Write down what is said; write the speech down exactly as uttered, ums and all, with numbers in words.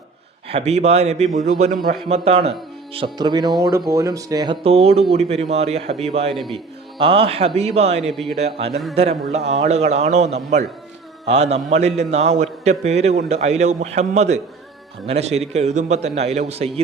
ഹബീബായ നബി മുഴുവനും റഹ്മത്താണ്. ശത്രുവിനോട് പോലും സ്നേഹത്തോടു കൂടി പെരുമാറിയ ഹബീബായ നബി. ആ ഹബീബായ നബിയുടെ അനന്തരമുള്ള ആളുകളാണോ നമ്മൾ? ആ നമ്മളിൽ നിന്ന് ആ ഒറ്റ പേര് കൊണ്ട് I love Muhammad, അങ്ങനെ ശരിക്കും എഴുതുമ്പോൾ തന്നെ I love Sayyid.